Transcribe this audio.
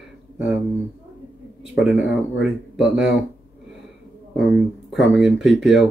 Spreading it out really. But now I'm cramming in PPL.